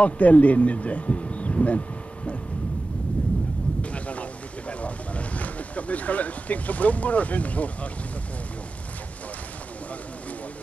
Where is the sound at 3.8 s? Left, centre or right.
Left.